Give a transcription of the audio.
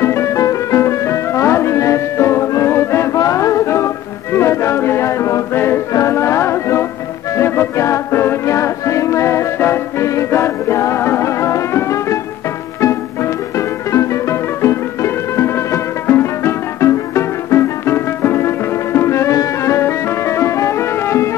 Άλλη μες στο νου δεν βάζω, με καμιά εγώ δεν σ' αλλάζω, σ' έχω πια χρονιάσει μέσα στην καρδιά.